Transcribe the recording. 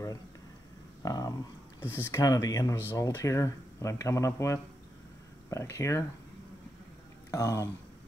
This is kind of the end result here that I'm coming up with back here.